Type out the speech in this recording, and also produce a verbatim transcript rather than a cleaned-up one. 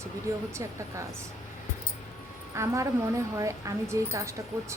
Video হচ্ছে একটা কাজ। আমার মনে হয় আমি যেই কাজটা করছি।